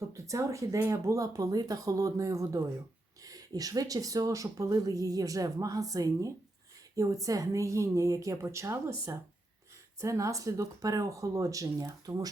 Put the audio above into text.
Тобто ця орхідея була полита холодною водою. І швидше всього, що полили її вже в магазині, і оце гниїння, яке почалося, це наслідок переохолодження, тому